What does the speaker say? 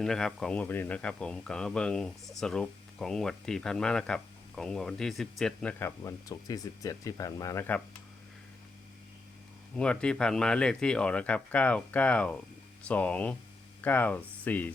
นะครับของงวดวันนี้นะครับ ผมก็มาเบิงสรุปของงวดที่ผ่านมานะครับ ของงวดวันที่ 17 นะครับ วันศุกร์ที่ 17 ที่ผ่านมานะครับ งวดที่ผ่านมาเลขที่ออกนะครับ 992 9 4